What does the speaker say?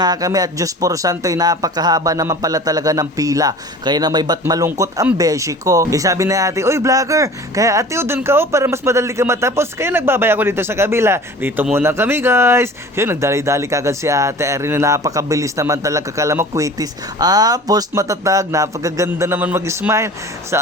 Kami at Diyos por Santo ay napakahaba naman pala talaga ng pila. Kaya na may ba't malungkot ang beshi ko. Eh sabi ni ate, "Uy vlogger, kaya ate oh, dun ka oh, para mas madali ka matapos." Kaya nagbabay ako dito sa kabila. Dito muna kami, guys. Yun, nagdali-dali kagad si ate. Erin na napakabilis naman talaga kala mo kwitis. Ah, post matatag, napakaganda naman mag-smile. Sa